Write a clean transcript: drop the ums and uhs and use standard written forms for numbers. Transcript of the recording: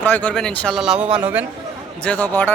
ক্রয় করবেন, ইনশাল্লাহ লাভবান হবেন। যেহেতু বর্ডার।